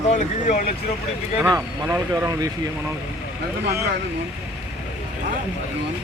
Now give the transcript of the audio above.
వాళ్ళకి వాళ్ళు వచ్చినప్పుడు మన వాళ్ళకి ఎవరైనా తీసి మన వాళ్ళకి.